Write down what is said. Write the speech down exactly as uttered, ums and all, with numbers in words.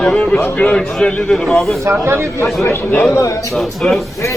Bir buçuk kilo üç yüz elli dedim abi. Sardalya.